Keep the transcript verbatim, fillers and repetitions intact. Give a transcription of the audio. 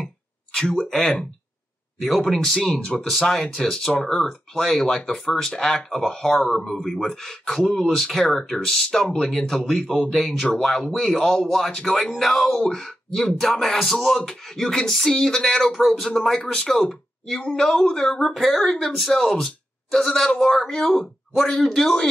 To end. The opening scenes with the scientists on Earth play like the first act of a horror movie, with clueless characters stumbling into lethal danger while we all watch going, no, you dumbass, look, you can see the nanoprobes in the microscope. You know they're repairing themselves. Doesn't that alarm you? What are you doing?